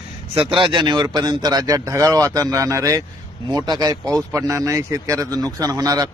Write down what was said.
17 जानेवारीपर्यंत राज्यात ढगाळ वातावरण राहणार आहे. मोठा काही पाऊस पडणार नाही, शेतकऱ्याचं नुकसान होणार.